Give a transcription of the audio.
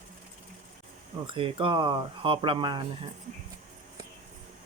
โอเคก็พอประมาณนะฮะ